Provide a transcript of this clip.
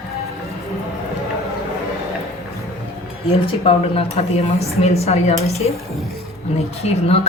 એલચી પાવડર નાખવાથી એમાં સ્મેલ સારી આવે છે અને ખીર ન.